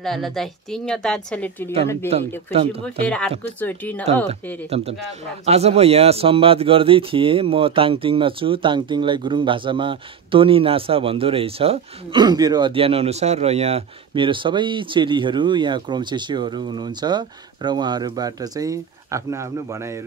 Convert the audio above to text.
ल ल दाइ तिन्यो तान्छले टिलियो न बेले खुसी मु फेरि अर्को चोटि न औ फेरि। आज म यहाँ संवाद गर्दै थिएँ। म ताङतिङमा छु। ताङतिङलाई गुरुङ भाषामा तोनी नासा भन्दो रहेछ मेरो अध्ययन अनुसार। र यहाँ मेरो सबै चेलीहरू यहाँ क्रोमचेसीहरू हुनुहुन्छ र उहाँहरूबाट चाहिँ आफ्नो आफ्नो भनाइहरू।